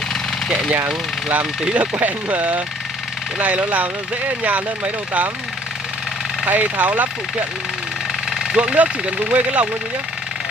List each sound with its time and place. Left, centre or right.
1.4 s speech: right
1.8 s speech: right
6.4 s speech: right
8.3 s a sound: centre
8.7 s speech: right